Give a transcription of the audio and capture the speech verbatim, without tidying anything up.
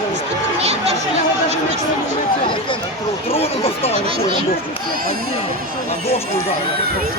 Трону достал рукой ладошку. Ладошку ударил.